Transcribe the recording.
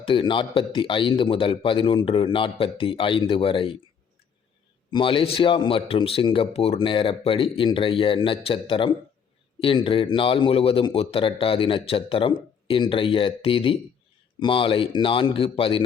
10:45 முதல் 11:45 வரை. மலேசியா மற்றும் சிங்கப்பூர் நேரப்படி இன்றைய நட்சத்திரம் இன்று நாள் முழுவதும் உத்தரட்டாதி நட்சத்திரம். இன்றைய திதி மாலை 4:14.